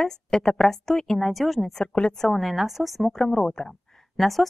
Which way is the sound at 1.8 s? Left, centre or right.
Centre.